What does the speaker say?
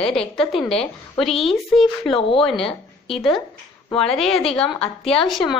രക്തത്തിൻ്റെ ഒരു ഈസി ഫ്ലോന് ഇത് വളരെയധികം അത്യാവശ്യമാണ്.